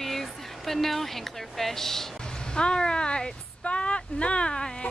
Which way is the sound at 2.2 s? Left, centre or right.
Left.